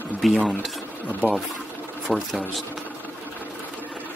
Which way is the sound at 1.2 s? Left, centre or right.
Left.